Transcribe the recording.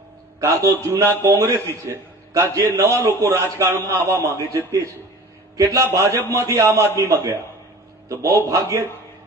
કાં તો જૂના કોંગ્રેસી છે, કાં જે નવા લોકો રાજકારણમાં આવવા માંગે છે તે છે. કેટલા ભાજપમાંથી આમ આદમીમાં ગયા? તો બહુ ભાગ્ય.